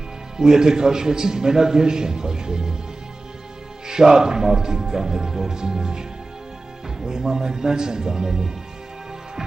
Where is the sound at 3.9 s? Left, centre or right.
Centre.